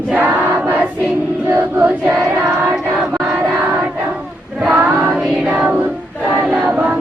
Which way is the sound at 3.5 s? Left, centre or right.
Right.